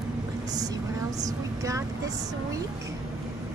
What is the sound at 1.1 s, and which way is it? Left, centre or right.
A woman's voice, centre.